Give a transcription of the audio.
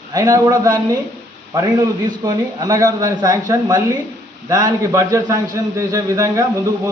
అయినా కూడా దాన్ని పరిగణనలు తీసుకొని అన్నగారు దాని శాంక్షన్ మళ్ళీ దానికి బడ్జెట్ శాంక్షన్ చేసే విధంగా ముందుకు.